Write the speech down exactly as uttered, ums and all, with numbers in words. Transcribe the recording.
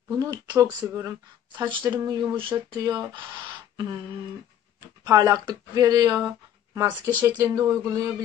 Bunu çok seviyorum. Saçlarımı yumuşatıyor. Hmm, parlaklık veriyor. Maske şeklinde uygulayabiliyorum.